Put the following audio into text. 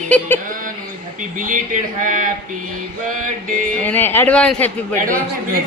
Happy belated happy birthday. नाही, advance happy birthday.